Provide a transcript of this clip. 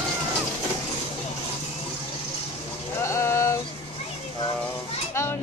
Uh-oh. Oh.